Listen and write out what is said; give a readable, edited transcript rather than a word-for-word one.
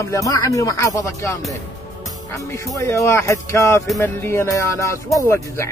ما عملوا محافظة كاملة. عمي شوية واحد كافي، ملينا يا ناس والله جزع.